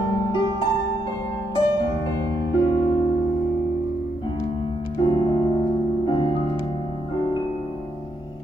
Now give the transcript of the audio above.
(no speech)